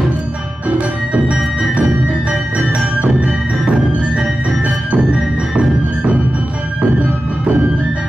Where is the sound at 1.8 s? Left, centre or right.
Right.